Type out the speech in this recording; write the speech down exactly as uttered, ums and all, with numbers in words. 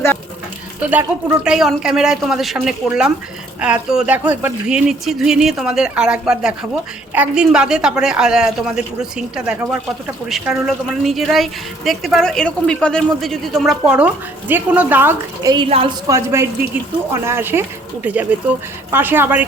তো দেখো, পুরোটাই অন ক্যামেরায় তোমাদের সামনে করলাম। তো দেখো, একবার ধুয়ে নিচ্ছি, ধুয়ে নিয়ে তোমাদের আর একবার দেখাবো একদিন বাদে, তারপরে তোমাদের পুরো সিঙ্কটা দেখাবো আর কতটা পরিষ্কার হলো তোমরা নিজেরাই দেখতে পারো। এরকম বিপদের মধ্যে যদি তোমরা পড়ো, যে কোনো দাগ এই লাল স্কচ ব্রাইট দিয়ে কিন্তু অনায়াসে উঠে যাবে। তো পাশে আবার।